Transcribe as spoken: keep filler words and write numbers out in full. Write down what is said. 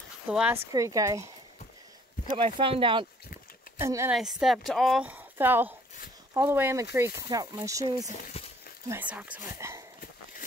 The last creek I put my phone down and then I stepped all, fell all the way in the creek, got my shoes and my socks wet.